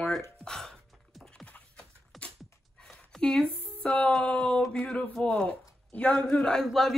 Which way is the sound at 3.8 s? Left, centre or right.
Centre.